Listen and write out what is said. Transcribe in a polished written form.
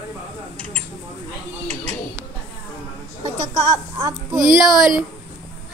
Kau cakap apa? LOL.